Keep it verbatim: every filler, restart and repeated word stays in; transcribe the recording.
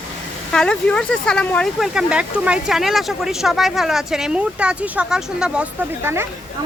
Hello viewers, আসসালামু আলাইকুম, welcome back to my channel. আশা করি সবাই ভালো আছেন। এই মুহূর্তে আছি সকাল সন্ধ্যা বস্ত্র বিতানে।